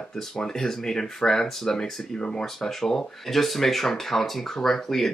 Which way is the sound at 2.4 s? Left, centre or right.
Centre.